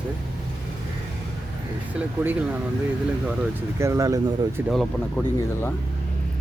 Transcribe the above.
சில கொடிகள் நான் வந்து இதுலேருந்து வர வச்சது, கேரளாலேருந்து வர வச்சு டெவலப் பண்ண கொடிங்க இதெல்லாம்.